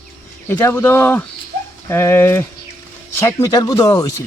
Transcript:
এটা বোধ 60 মিটার বোধ হয়েছিল।